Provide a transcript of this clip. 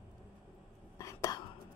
I tahu.